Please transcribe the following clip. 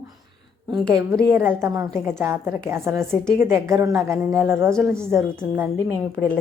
ఇంకా every year వెళ్తామన్నమాట ఇంకా జాతరకి. అసలు సిటీకి దగ్గర ఉన్నా కానీ నెల రోజుల నుంచి జరుగుతుందండి. మేము ఇప్పుడు.